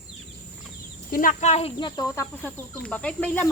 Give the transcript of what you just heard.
Kinakahig niya to, tapos natutumba. Kahit may laman.